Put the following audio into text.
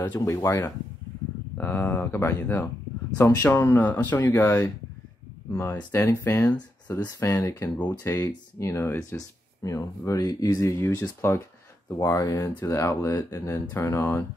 Chuẩn bị quay nè. Các bạn nhìn thấy không? So I'm showing you guys my standing fans. So this fan, it can rotate. It's just very easy to use. Just plug the wire into the outlet and then turn on.